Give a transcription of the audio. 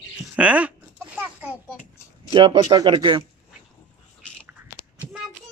हैं? क्या पता करके?